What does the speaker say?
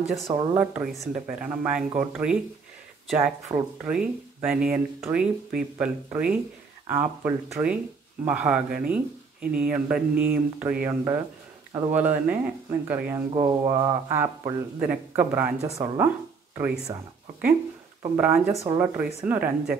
Branches ഉള്ള ട്രീസിന്റെ പേരാണ് mango tree, jackfruit tree, banyan tree, peepal tree, apple tree, mahogany. ഇനിയുണ്ട് Neem tree ഉണ്ട്. അതുപോലെ തന്നെ നിങ്ങൾക്കറിയാം ഗോവ, ആപ്പിൾ, ഇതിനൊക്കെ ബ്രാഞ്ചസ് ഉള്ള ട്രീസാണ്. ഓക്കെ, അപ്പം ബ്രാഞ്ചസ് ഉള്ള ട്രീസിന് ഒരു 5.